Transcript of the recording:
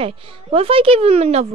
Okay, what if I give him another?